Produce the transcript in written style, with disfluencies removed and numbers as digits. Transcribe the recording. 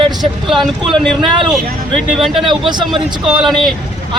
శక్తుల అనుకూల నిర్ణయాలు వీటిని వెంటనే ఉపసంహరించుకోవాలని.